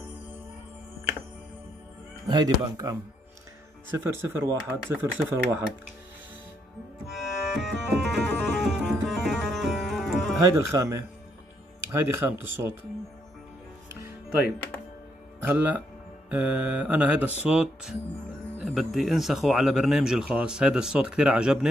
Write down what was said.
هيدي bank M 001 001. هيدي الخامة، هيدي خامة الصوت. طيب هلا أنا هيدا الصوت بدي انسخه على برنامجي الخاص. هيدا الصوت كتير عجبني.